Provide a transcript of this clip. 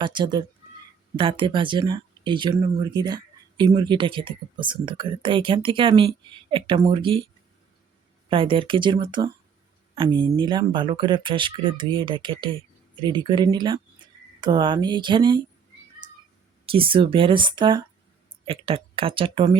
বাচ্চাদের দাঁতে বাজে না, এই জন্য মুরগিরা এই মুরগিটা খেতে খুব পছন্দ করে। তাই এখান থেকে আমি একটা মুরগি প্রায় 1.5 কেজির মতো আমি নিলাম, ভালো করে ফ্রেশ করে ধুয়ে এটা কেটে রেডি করে নিলাম। তো আমি এখানে কিছু বেরেস্তা, একটা কাঁচা টমেটো।